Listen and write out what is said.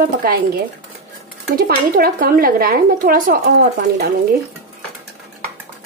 पकाएंगे। मुझे पानी थोड़ा कम लग रहा है, मैं थोड़ा सा और पानी डालूंगी।